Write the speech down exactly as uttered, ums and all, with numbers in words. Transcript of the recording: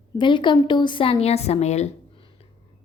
Welcome to Sania சமையல்.